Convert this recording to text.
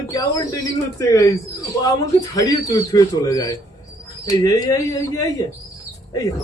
কেমন ট্রেনিং হচ্ছে গাইস, ও আমাকে ছাড়িয়ে ছুঁয়ে চলে যায়। এই এই এই এই এই এই।